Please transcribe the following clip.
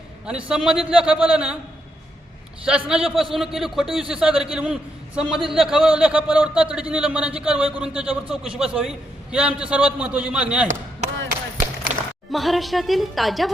आणि संबंधित लेखापालानं शासनाची फसवणूक केली, खोटे विषय सादर केले म्हणून संबंधित लेखापालावर तातडीची निलंबनाची कारवाई करून त्याच्यावर चौकशी बसवावी, ही आमची सर्वात महत्त्वाची मागणी आहे. महाराष्ट्रातील ताज्या.